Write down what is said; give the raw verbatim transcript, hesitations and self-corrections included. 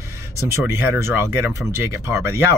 some shorty headers, or I'll get them from Jake at Power by the Hour.